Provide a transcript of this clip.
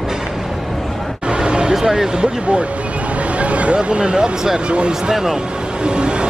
This right here is the boogie board. The other one on the other side is the one you stand on.